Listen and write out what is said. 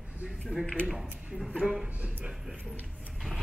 这个可以吗？